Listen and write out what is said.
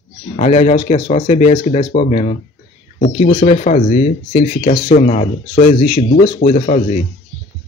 Aliás, acho que é só a CBS que dá esse problema. O que você vai fazer se ele ficar acionado? Só existe duas coisas a fazer.